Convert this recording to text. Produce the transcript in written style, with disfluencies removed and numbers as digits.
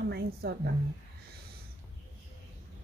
Main sopa.